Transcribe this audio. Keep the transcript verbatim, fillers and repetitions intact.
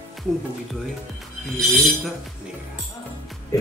Un poquito de pimienta negra.